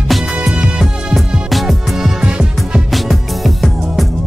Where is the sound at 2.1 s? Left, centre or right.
Centre.